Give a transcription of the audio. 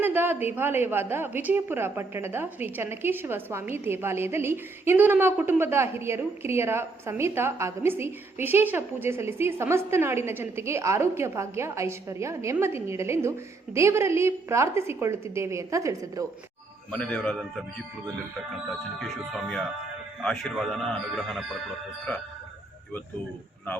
ಪಟ್ಟಣದ ದೇವಾಲಯವಾದ ವಿಜಯಪುರ ಪಟ್ಟಣದ ಶ್ರೀ ಚನ್ನಕೇಶವ ಸ್ವಾಮಿ ದೇವಾಲಯದಲ್ಲಿ ಇಂದು ನಮ್ಮ ಕುಟುಂಬದ ಹಿರಿಯರು ಕಿರಿಯರ ಸಮೇತ ಆಗಮಿಸಿ ವಿಶೇಷ ಪೂಜೆ ಸಲ್ಲಿಸಿ ಸಮಸ್ತ ನಾಡಿನ ಜನತೆಗೆ ಆರೋಗ್ಯ, ಭಾಗ್ಯ, ಐಶ್ವರ್ಯ, ನೆಮ್ಮದಿ ನೀಡಲೆಂದು ದೇವರಲ್ಲಿ ಪ್ರಾರ್ಥಿಸಿಕೊಳ್ಳುತ್ತಿದ್ದೇವೆ ಅಂತ ತಿಳಿಸಿದರು. ಮನೆ ದೇವರಾದಂಥ ವಿಜಯಪುರದಲ್ಲಿರ್ತಕ್ಕಂಥ ಚೆನ್ನಕೇಶವ ಸ್ವಾಮಿಯ ಆಶೀರ್ವಾದನ, ಅನುಗ್ರಹನ ಪಡ್ಕೊಳ್ಳೋಕ್ಕೋಸ್ಕರ ಇವತ್ತು ನಾವು.